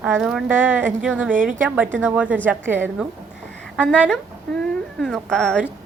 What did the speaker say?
അതുകൊണ്ട് എനിക്കൊന്ന് വേവിക്കാൻ പറ്റുന്ന പോലത്തെ ഒരു ചക്കയായിരുന്നു. എന്നാലും ഒരു.